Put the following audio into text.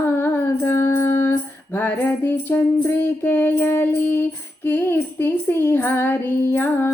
ಭರದಿ ಚಂದ್ರಿಕೆಯಲಿ ಕೀರ್ತಿಸಿ ಹರಿಯ.